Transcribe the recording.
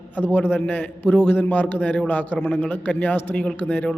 അതുപോലെ തന്നെ പുരോഹിതന്മാർക്ക് നേരെയുള്ള ആക്രമണങ്ങൾ, കന്യാസ്ത്രീകൾക്ക് നേരെയുള്ള.